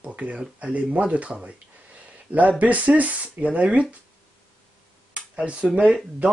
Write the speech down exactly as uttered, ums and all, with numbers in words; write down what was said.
Pour qu'elle ait moins de travail. La B six, il y en a huit, elle se met dans